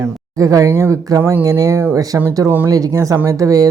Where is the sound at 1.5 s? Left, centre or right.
Right.